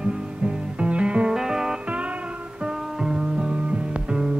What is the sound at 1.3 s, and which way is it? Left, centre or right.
Music, centre.